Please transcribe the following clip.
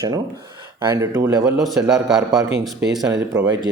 And 2 లెవెల్లో cellar car parking space అనేది provide.